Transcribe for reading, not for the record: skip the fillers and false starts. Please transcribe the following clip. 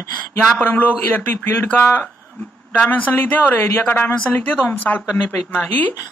यहाँ पर हम लोग इलेक्ट्रिक फील्ड का डायमेंशन लिख दें और एरिया का डायमेंशन लिख दें, तो हम सॉल्व करने पे इतना ही।